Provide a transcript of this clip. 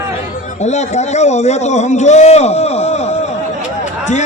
અલા કાકા, હવે તો સમજો. જે.